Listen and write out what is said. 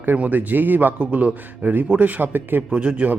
মধ্যে যেই যেই বাক্যগুলো রিপোর্টের সাপেক্ষে প্রযোজ্য হবে।